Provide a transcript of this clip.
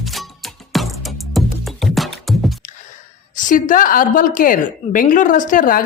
ಸಿದ್ಧ herbal care, Bengaluru ರಸ್ತೆ.